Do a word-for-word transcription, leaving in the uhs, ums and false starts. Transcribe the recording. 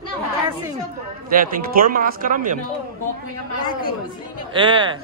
É assim. É, tem que pôr máscara mesmo. Não, põe a máscara. É.